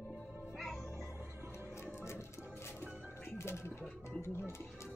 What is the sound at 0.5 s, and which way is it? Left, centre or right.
Music, centre.